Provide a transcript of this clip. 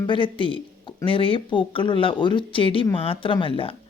ചെമ്പരത്തി നിറയെ പൂക്കളുള്ള ഒരു ചെടി മാത്രമല്ല.